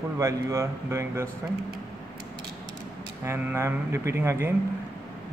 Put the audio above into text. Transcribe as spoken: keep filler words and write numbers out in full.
While you are doing this thing. And I'm repeating again.